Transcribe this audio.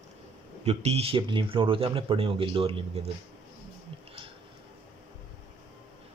जो T shaped lymph node होते हैं, आपने पढ़े होंगे लोअर लिम्ब के अंदर।